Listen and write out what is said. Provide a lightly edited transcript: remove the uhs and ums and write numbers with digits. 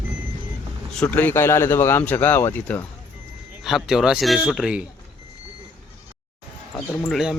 सुटरी काय आले तर बघा आमच्या गावात इथं हप्त्यावर असे ते सुटरी. हा तर मंडळी, आम्ही.